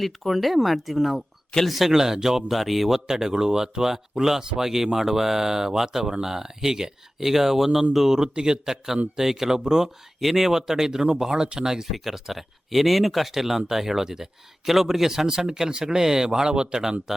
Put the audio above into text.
ಇಟ್ಕೊಂಡೇ ಮಾಡ್ತೀವಿ ನಾವು. ಕೆಲಸಗಳ ಜವಾಬ್ದಾರಿ, ಒತ್ತಡಗಳು ಅಥವಾ ಉಲ್ಲಾಸವಾಗಿ ಮಾಡುವ ವಾತಾವರಣ, ಹೀಗೆ ಈಗ ಒಂದೊಂದು ವೃತ್ತಿಗೆ ತಕ್ಕಂತೆ ಕೆಲವೊಬ್ಬರು ಏನೇ ಒತ್ತಡ ಇದ್ರೂ ಬಹಳ ಚೆನ್ನಾಗಿ ಸ್ವೀಕರಿಸ್ತಾರೆ, ಏನೇನು ಕಷ್ಟ ಇಲ್ಲ ಅಂತ ಹೇಳೋದಿದೆ. ಕೆಲವೊಬ್ಬರಿಗೆ ಸಣ್ಣ ಸಣ್ಣ ಕೆಲಸಗಳೇ ಬಹಳ ಒತ್ತಡ ಅಂತ.